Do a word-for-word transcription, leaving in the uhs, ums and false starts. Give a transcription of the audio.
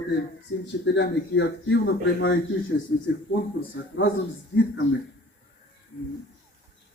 Всім вчителям, які активно приймають участь у цих конкурсах разом з дітками.